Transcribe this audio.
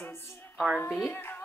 R&B.